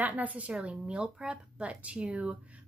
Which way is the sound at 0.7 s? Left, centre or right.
Right.